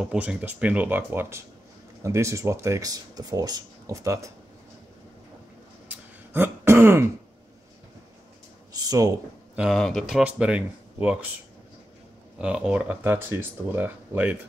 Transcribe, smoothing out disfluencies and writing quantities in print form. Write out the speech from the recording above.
Pushing the spindle backwards, and this is what takes the force of that. So the thrust bearing works or attaches to the lathe.